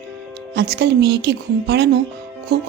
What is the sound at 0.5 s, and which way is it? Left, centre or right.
A woman's voice, right.